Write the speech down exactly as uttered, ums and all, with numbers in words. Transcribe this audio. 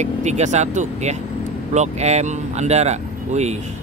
tiga puluh satu ya, Blok M Andara. Wih.